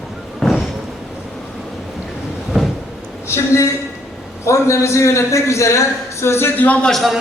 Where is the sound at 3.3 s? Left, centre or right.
Left.